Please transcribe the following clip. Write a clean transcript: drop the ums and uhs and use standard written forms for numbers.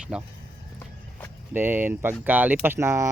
No? Then pagkalipas na.